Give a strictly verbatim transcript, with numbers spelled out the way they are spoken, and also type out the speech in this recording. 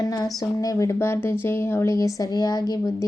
ಸುಮ್ನೆ ಬಿಡ್ಬಾರ್ದು ಜೈ. ಅವ್ಳಿಗೆ ಸರಿಯಾಗಿ ಬುದ್ಧಿ.